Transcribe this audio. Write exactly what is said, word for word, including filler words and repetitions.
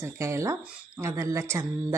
ಎಲ್ಲ ಅದೆಲ್ಲ ಚಂದ.